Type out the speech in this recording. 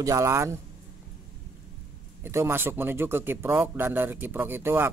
Jalan itu masuk menuju ke Kiprok, dan dari Kiprok itu